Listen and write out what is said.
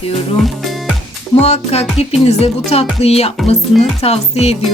Diyorum. Muhakkak hepinize bu tatlıyı yapmasını tavsiye ediyorum.